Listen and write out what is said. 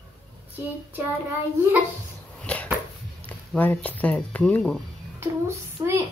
Тетяраеш. Варя читает книгу. Трусы.